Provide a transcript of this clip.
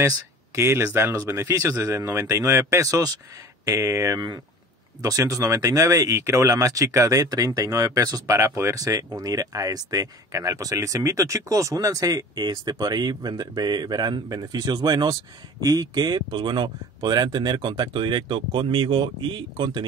Que les dan los beneficios desde 99 pesos, 299 y creo la más chica de 39 pesos para poderse unir a este canal. Pues les invito, chicos, únanse, por ahí verán beneficios buenos y que, pues bueno, podrán tener contacto directo conmigo y contenido.